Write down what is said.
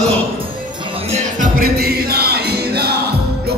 La bandera está prendida y da.